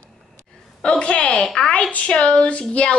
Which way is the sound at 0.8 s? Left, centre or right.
Left.